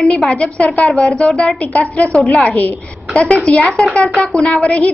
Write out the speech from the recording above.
यांनी भाजप सरकारवर जोरदार टीकास्त्र सोडलं आहे. तसेच या सरकारचा कुणावरही